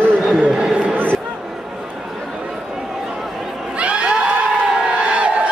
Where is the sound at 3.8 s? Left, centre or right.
Right.